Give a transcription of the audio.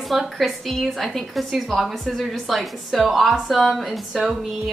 I love Christy's. I think Christy's Vlogmases are just like so awesome and so me.